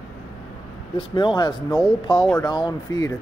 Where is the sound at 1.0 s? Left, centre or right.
Left.